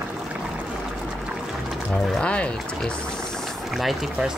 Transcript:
Alright, it's 90%